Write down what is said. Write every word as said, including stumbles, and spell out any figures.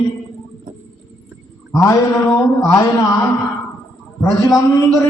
ఆయనను ఆయన ప్రజలందరి.